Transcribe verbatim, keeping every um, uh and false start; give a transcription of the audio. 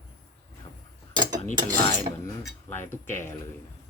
ครับ อันนี้เป็นลายเหมือนลายตุ๊กแกเลยนะ